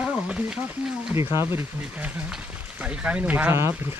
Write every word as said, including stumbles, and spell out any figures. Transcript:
สวัสดีครับ สวัสดีครับสวัสดีครับ สวัสดีครับพี่หนุ่ม สวัสดีครับสวัสดี